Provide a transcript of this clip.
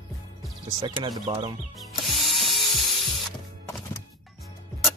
The second at the bottom.